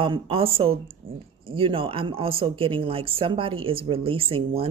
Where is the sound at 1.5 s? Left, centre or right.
Right.